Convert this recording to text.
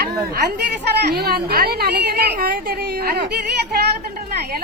ಅಂದಿರಿ ಸರ. ನೀವು ಅಂದಿರಿ, ನನಗೇನ ಹೇಳಿದಿರಿ. ಅಂದಿರಿ ಅಂತ ಹೇಳಾಕತ್ತೇನ್ರಿ ನಾ.